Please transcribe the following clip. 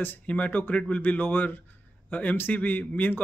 Hematocrit will be lower, MCV, mean.